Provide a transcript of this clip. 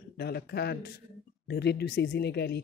Dans le cadre de réduire ces inégalités.